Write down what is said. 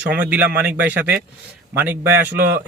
সময় দিলাম মানিক ভাইয়ের সাথে। মানিক ভাই আসলে।